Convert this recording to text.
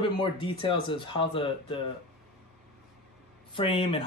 Bit more details of how the frame and